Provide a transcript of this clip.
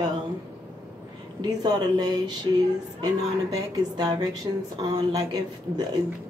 These are the lashes, and on the back is directions on like if the